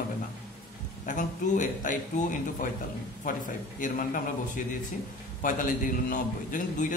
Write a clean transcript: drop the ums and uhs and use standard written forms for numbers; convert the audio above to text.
হবে না। এখন 2a, তাই 2 ইন্টু 45 এর মানটা আমরা বসিয়ে দিয়েছি, 45 ডিগ্রি 90। যখন দুইটা।